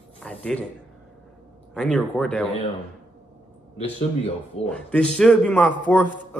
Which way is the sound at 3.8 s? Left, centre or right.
Left.